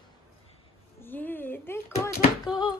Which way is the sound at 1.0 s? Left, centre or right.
Centre.